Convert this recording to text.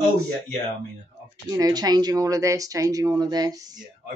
Oh yeah, yeah. I mean, I've just you know, changing all of this, changing all of this. Yeah.